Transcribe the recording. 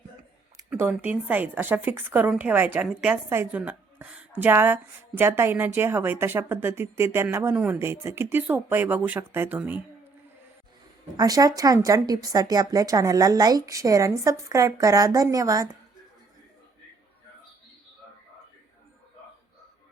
2-3 size अशा fix करून ठेवायच्या आणि त्याच साईजून ज्या ज्या ताईंना जे हवं आहे तशा पद्धतीत ते त्यांना बनवून द्यायचं. किती सोपं आहे बघू शकताय तुम्ही. अशा छान छान टिप्ससाठी आपल्या चॅनलला लाईक, शेअर आणि सबस्क्राईब करा. धन्यवाद.